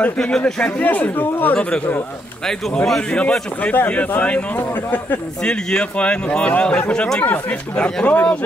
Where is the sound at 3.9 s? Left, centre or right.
Left.